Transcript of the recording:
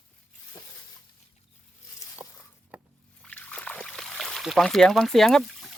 ฟังเสียงฟังเสียงครับ